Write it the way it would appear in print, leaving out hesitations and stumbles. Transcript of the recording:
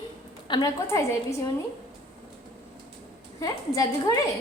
আমরা কোথায় যাই পিসিমণি? হ্যাঁ, জাদুঘরে।